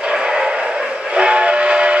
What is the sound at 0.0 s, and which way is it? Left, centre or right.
Train, centre.